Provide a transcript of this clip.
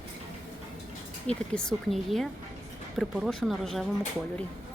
І такі сукні є в припорошено рожевому кольорі.